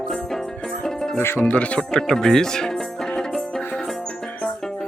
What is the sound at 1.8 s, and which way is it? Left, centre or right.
Speech, left.